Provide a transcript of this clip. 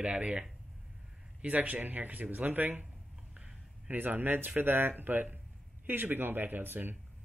Get out of here. He's actually in here because he was limping, and he's on meds for that, but he should be going back out soon.